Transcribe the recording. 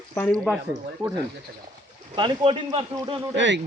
পানি বাড়ছে, ওঠেন। পানি কঠিন বাড়ছে, উঠেন উঠেন।